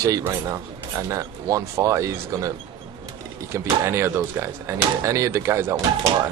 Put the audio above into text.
Shape right now, and at 140 he can beat any of those guys, any of the guys at 140.